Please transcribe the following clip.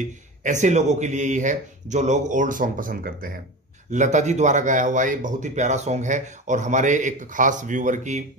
ऐसे लोगों के लिए ही है जो लोग ओल्ड सॉन्ग पसंद करते हैं। लता जी द्वारा गाया हुआ ये बहुत ही प्यारा सॉन्ग है और हमारे एक खास व्यूअर की।